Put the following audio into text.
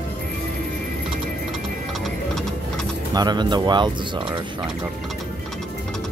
Not even the wilds are showing up.